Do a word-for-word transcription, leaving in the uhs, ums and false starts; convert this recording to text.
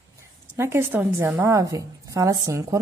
Na questão dezenove, fala assim: quando